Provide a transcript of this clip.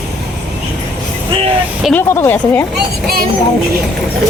এগুলো কত করে আছে ভাইয়া?